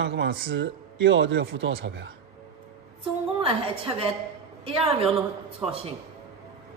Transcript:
搿房子一个号头要付多少钞票啊？ 总共辣海7万，一样勿要侬操心。